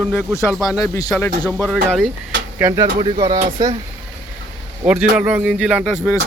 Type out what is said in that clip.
21 সাল পায় নাই, 20 সালের ডিসেম্বরের গাড়ি, ক্যান্টার বডি করা আছে, অরিজিনাল রং, engine untouch, fresh.